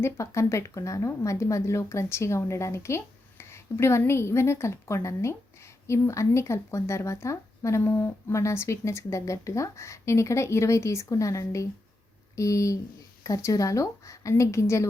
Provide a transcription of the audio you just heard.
పక్కన పెట్టుకున్నాను మధ్య మధ్యలో క్రంచీగా ఉండడానికి. ఇప్పుడు ఇవన్నీ కలుపుకోండి. అన్నీ కలుపుకున్న తర్వాత మనము మన స్వీట్నెస్కి తగ్గట్టుగా నేను ఇక్కడ 20 తీసుకున్నానండి ఈ ఖర్జూరాలు. అన్ని గింజలు.